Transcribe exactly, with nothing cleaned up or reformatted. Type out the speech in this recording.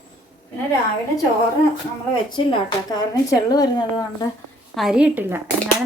പിന്നെ രാവിലെ ചോറ് നമ്മൾ വെച്ചില്ല കേട്ടോ, കാരണം ചെള്ള് വരുന്നത് കൊണ്ട് അരി ഇട്ടില്ല. എന്നാലും.